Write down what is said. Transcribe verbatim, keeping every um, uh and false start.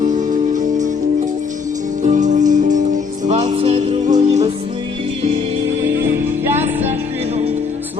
З двадцять другої весни я загинув.